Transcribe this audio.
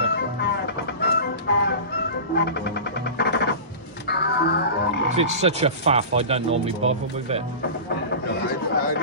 It's such a faff, I don't normally bother with it.